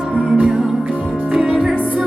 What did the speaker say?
들을 수.